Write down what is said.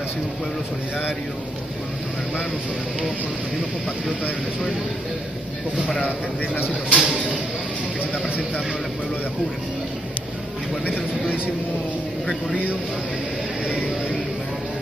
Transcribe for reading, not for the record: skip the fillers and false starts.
Ha sido un pueblo solidario con nuestros hermanos, sobre todo con nuestros mismos compatriotas de Venezuela, un poco para atender la situación que se está presentando en el pueblo de Apure. Igualmente nosotros hicimos un recorrido.